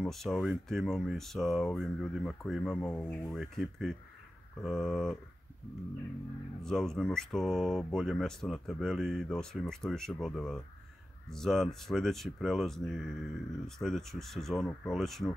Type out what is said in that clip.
Sa ovim timom i sa ovim ljudima koje imamo u ekipi zauzmemo što bolje mesto na tabeli i da osvojimo što više bodova za sledeću sezonu prolećnu.